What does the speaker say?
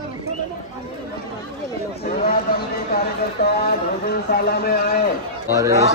और।